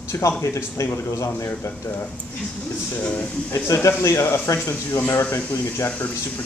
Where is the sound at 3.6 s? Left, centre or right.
Left.